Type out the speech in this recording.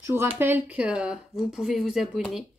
Je vous rappelle que vous pouvez vous abonner.